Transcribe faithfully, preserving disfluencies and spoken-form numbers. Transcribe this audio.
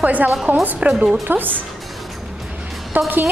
Pôs ela com os produtos. Toquinha.